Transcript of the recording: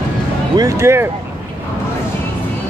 We get.